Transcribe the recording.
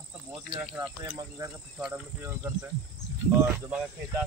बहुत ही ज़्यादा खराब था। हमारे घर का पिछवाड़ा में से करते हैं और जो हमारा खेता।